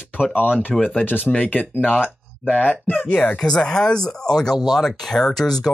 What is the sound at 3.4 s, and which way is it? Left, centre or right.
Speech, centre.